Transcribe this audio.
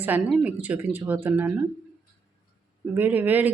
మీకు చూపించబోతున్నాను. వేడి వేడి.